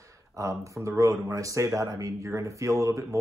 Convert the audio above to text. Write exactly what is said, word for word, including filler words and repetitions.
um, from the road. And when I say that, I mean you're gonna feel a little bit more.